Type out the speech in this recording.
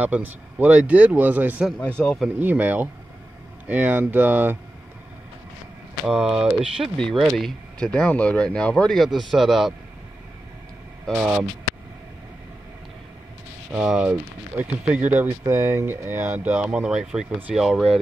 Happens. What I did was I sent myself an email, and it should be ready to download right now. I've already got this set up. I configured everything, and I'm on the right frequency already.